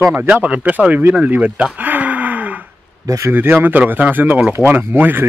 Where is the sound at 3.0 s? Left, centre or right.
Right.